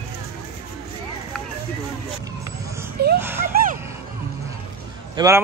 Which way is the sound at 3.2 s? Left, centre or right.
Centre.